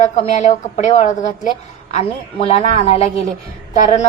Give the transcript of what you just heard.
कमी आल्यावर कपडे वाळत घातले आणि मुलांना आणायला गेले, कारण.